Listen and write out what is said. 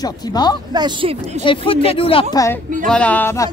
Gentiment. Bah, et foutez-nous la paix. Voilà.